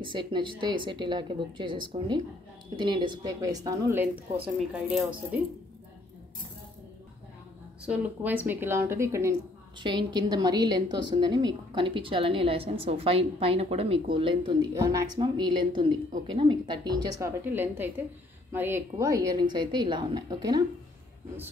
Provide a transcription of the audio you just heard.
ఈ సెట్ నచ్చితే ఈ సెట్ ఇలాగే బుక్ చేసేసుకోండి. ఇది నేను డిస్ప్లేకి వేస్తాను, లెంత్ కోసం మీకు ఐడియా వస్తుంది. So look wise మీకు ఇలా ఉంటుంది. ఇక్కడ నేను చైన్ కింద మరీ లెంత్ వస్తుందని మీకు కనిపించాలని ఇలా వేసాను. సో పైన కూడా మీకు లెంత్ ఉంది, మ్యాక్సిమం ఈ లెంత్ ఉంది. ఓకేనా? మీకు 30 ఇంచెస్ కాబట్టి లెంత్ అయితే మరీ ఎక్కువ. ఇయర్ రింగ్స్ అయితే ఇలా ఉన్నాయి. ఓకేనా?